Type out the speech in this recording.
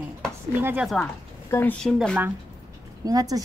应该叫什么？更新的吗？应该这。